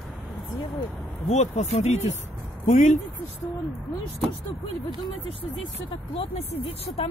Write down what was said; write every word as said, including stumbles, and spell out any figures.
Где вы? Вот, посмотрите, пыль. Видите, что он... Ну и что, что пыль? Вы думаете, что здесь все так плотно сидит, что там